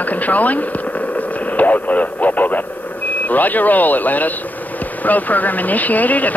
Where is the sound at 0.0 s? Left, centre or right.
Left.